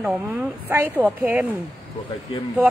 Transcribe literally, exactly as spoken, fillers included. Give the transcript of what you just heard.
นมไส้ถั่วเค็ม ถั่วไข่เค็ม ถั่ว